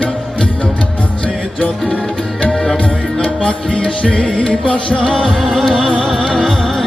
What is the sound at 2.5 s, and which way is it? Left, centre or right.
Tabla, centre.